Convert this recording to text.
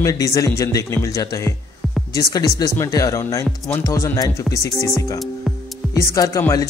में diesel engine देखने मिल जाता है, जिसका डिस्प्लेसमेंट है अराउंड 1956 सीसी का। इस कार का माइलेज।